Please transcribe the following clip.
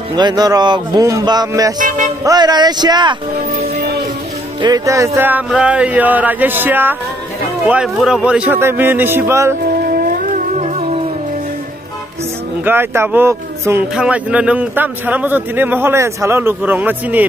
Ngai norok boom bam mes. Oi Rajesha. এইটা হচ্ছে আমরা রাজেশিয়া ওয়াই পুরো পরিষদ মিউনিসিপাল। গাই তাবুক जों थांलायदिनो नों ताम साना मोजां दिनै महलायान सालो लुकुरंनो चिनि।